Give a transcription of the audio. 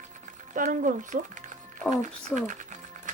다른 건 없어? 없어.